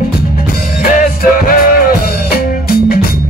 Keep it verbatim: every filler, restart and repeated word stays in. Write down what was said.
Mister Hurst.